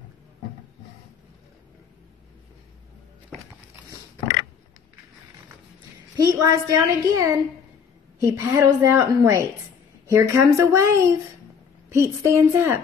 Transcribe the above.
Pete lies down again. He paddles out and waits. Here comes a wave. Pete stands up.